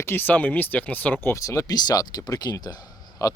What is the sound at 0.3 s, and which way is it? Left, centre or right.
Speech, left.